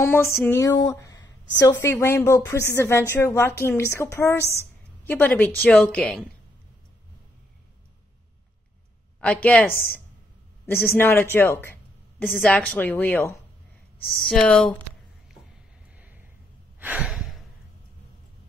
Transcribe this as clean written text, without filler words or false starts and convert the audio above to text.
Almost new Sophie Rainbow Princess Adventure Walking Musical Purse? You better be joking. I guess this is not a joke. This is actually real. So,